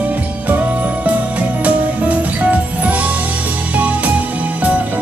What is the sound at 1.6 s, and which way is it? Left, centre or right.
Music, right.